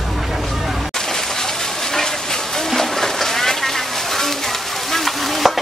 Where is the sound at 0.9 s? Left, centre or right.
Centre.